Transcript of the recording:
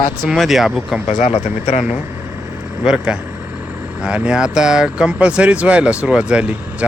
5मध्ये हा भूकंप झाला होता मित्रांनो, बरं का. आणि आता कंपल्सरीच व्हायला सुरुवात झाली.